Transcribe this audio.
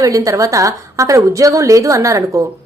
వెళ్ళిన తర్వాత అక్కడ ఉద్యోగం లేదు అన్నారనుకో.